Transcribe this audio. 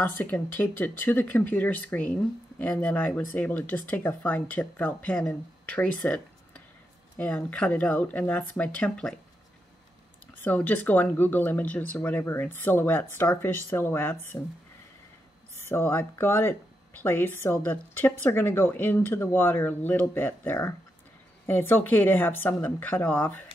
Plastic and taped it to the computer screen, and then I was able to just take a fine tip felt pen and trace it and cut it out, and that's my template. So just go on Google Images or whatever and silhouette, starfish silhouettes, and so I've got it placed so the tips are going to go into the water a little bit there, and it's okay to have some of them cut off.